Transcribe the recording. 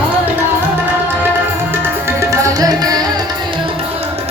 مٹھا لگے۔